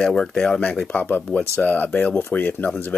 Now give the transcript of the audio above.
Network. They automatically pop up what's available for you if nothing's available.